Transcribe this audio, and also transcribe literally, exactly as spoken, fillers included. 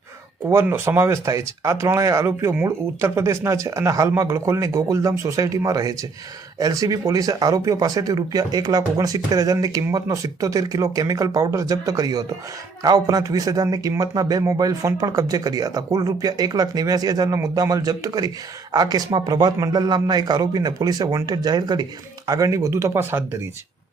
કુંવરનો સમાવેશ થાય છે. આ ત્રણેય આરોપીઓ મૂળ ઉત્તર પ્રદેશના છે અને હાલમાં ગડખોલની ગોકુલધામ સોસાયટીમાં રહે છે. એલસીબી પોલીસે આરોપીઓ પાસેથી રૂપિયા એક લાખ ઓગણસિત્તેર હજારની કિંમતનો સિત્તોતેર kilo chemical powder જપ્ત કર્યો હતો. આ ઉપરાંત વીસ હજારની કિંમતના બે મોબાઈલ ફોન પણ કબજે કર્યા હતા. કુલ રૂપિયા એક લાખ નેવ્યાસી હજારનો મુદ્દામાલ જપ્ત કરી આ કેસમાં પ્રભાત મંડલ નામના એક આરોપીને પોલીસે વોન્ટેડ જાહેર કરી આગળની વધુ તપાસ હાથ ધરી છે.